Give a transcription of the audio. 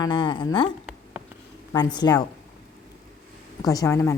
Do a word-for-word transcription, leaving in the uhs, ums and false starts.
എന്ന് മനസ്സിലാവും, കൊശവന്.